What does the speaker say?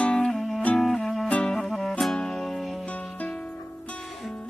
(no speech)